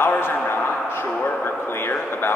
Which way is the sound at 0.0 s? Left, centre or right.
Left.